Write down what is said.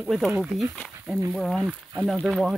With Obie, and we're on another walk.